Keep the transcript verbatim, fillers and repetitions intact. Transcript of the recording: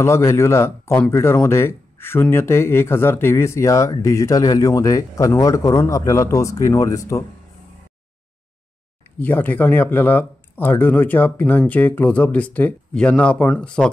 Analogue व्हॅल्यूला कॉम्प्युटरमध्ये शून्य ते एक हजार तेवीस या डिजिटल व्हॅल्यूमध्ये कन्वर्ट करून आपल्याला तो स्क्रीनवर दिसतो. या ठिकाणी आपल्याला आर्डुनोच्या पिनांचे क्लोजअप दिसते. यांना आपण सॉकेट.